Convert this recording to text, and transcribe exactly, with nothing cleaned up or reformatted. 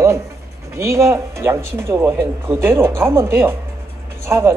네가 양심적으로 한 그대로 가면 돼요. 사과.